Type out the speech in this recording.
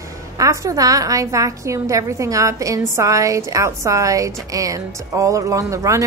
After that, I vacuumed everything up inside, outside, and all along the runner.